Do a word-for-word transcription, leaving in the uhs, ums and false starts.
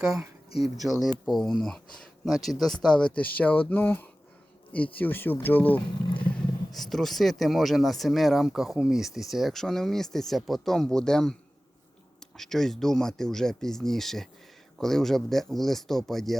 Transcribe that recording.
І бджоли повно. Значить, доставити ще одну і цю всю бджолу струсити, може, на семи рамках уміститься. Якщо не вміститься, потім будемо щось думати вже пізніше, коли вже буде в листопаді.